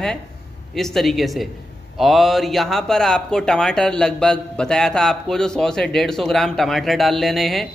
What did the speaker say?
है इस तरीके से। और यहाँ पर आपको टमाटर लगभग बताया था आपको जो 100 से 150 ग्राम टमाटर डाल लेने हैं।